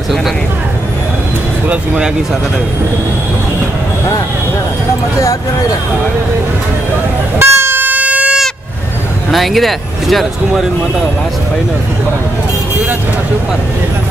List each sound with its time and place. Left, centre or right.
7.3 s vehicle: right
9.3 s speech: centre